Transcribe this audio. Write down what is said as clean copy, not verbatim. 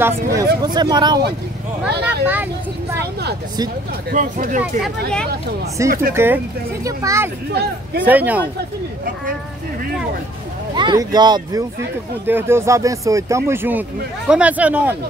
Das crianças. Você mora onde? Moro na Palha, Sítio Palha. Sabe onde é? Sítio o quê? Sítio Palha. Sei não. Obrigado, viu? Fica com Deus, Deus abençoe. Tamo junto. Como é seu nome?